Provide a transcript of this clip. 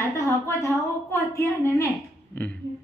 Tao họ qua tháo qua thiệt này nè. Ừ.